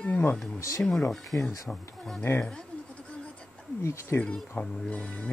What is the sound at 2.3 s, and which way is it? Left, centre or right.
Speech, left.